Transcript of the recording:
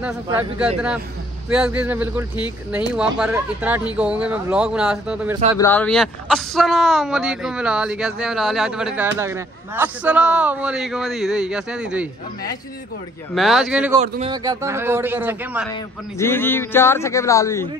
Subscribe भी कर देना। तो यार मैं बिल्कुल ठीक नहीं हुआ, पर इतना ठीक होऊंगा मैं व्लॉग बना सकता हूँ। तो मेरे साथ बिलाल भी हैं। अस्सलाम वालेकुम बिलाल, कैसे हैं बिलाल? आज तो बड़े प्यारे लग रहे हैं। अस्सलाम वालेकुम अदीद भाई, कैसे हैं अदीद भाई? मैच नहीं रिकॉर्ड किया। मैच क्यों रिकॉर्ड? तुम्हें मैं कहता हूँ रिकॉर्ड करो। छक्के मारे हैं ऊपर नीचे। जी, 4 छक्के बिलाल भी।